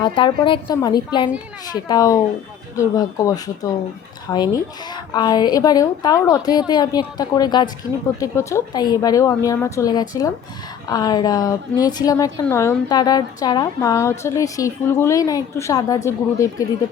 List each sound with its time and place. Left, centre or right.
0.0 s a woman's voice: centre